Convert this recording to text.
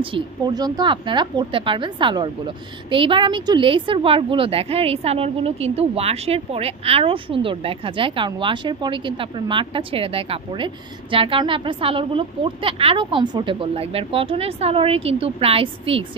ইঞ্চি পর্যন্ত আপনারা পরতে পারবেন সালোয়ারগুলো। তো এইবার আমি একটু লেসের ওয়ার্কগুলো দেখাই। আর এই সালোয়ারগুলো কিন্তু ওয়াশের পরে আরও সুন্দর দেখা যায়, কারণ ওয়াশের পরে কিন্তু আপনার মাঠটা ছেড়ে দেয় কাপড়ের, যার কারণে আপনার সালোয়ারগুলো পরতে আরও কমফোর্টেবল লাগবে। আর কটনের সালোয়ারের কিন্তু প্রাইস ফিক্সড।